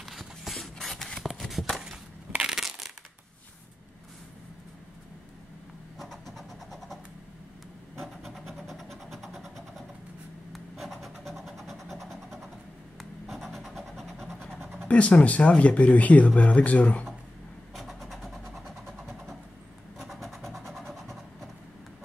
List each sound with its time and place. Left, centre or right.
0.0 s a sound: centre
2.5 s crushing: centre
5.9 s vehicle: centre
10.5 s vehicle: centre
14.9 s speech: left
17.7 s vehicle: centre